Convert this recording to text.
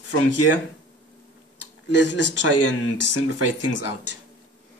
From here, let's try and simplify things out.